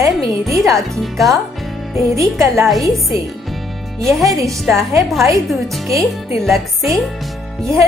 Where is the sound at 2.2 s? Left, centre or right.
Right.